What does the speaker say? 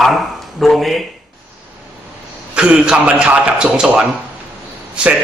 ดวงนี้ คือคำบัญชาจากสวงสวรรค์ เสร็จ